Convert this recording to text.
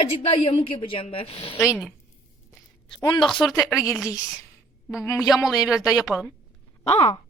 Birazcık daha yamuk yapacağım ben. Aynen. 10 dakika sonra tekrar geleceğiz. Bu yam olayını biraz daha yapalım. Aa.